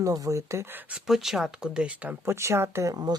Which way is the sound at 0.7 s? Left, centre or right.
Right.